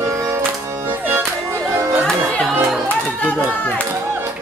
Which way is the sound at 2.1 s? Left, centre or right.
Centre.